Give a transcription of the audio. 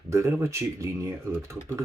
Дерева чи лінії електропередач.